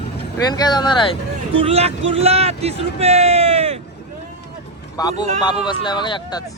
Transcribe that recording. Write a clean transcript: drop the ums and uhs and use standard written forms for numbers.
Train काय जाणार आहे? कुर्ला, कुर्ला, 30 रुपये. बाबू, बाबू बसलाय बघा एकटाच.